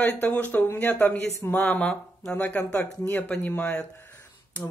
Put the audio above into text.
Того, что у меня там есть мама, она контакт не понимает.